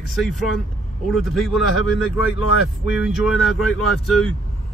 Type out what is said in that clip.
Seafront. All of the people are having their great life. We're enjoying our great life too.